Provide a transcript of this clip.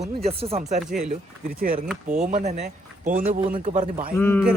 ഒന്ന് ജസ്റ്റ് സംസാരിച്ചേ തിരിച്ച് ഇറങ്ങി പോകുമ്പോൾ തന്നെ പോകുന്നു പോകുന്നൊക്കെ പറഞ്ഞ് ഭയങ്കര.